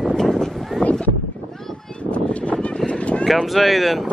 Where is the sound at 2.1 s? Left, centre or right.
Left.